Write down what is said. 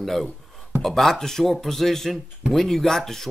Know about the short position, when you got the short.